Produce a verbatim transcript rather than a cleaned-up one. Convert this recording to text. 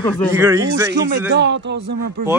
Ikër, ikse, Kjo me datë, o zemra, për. Po.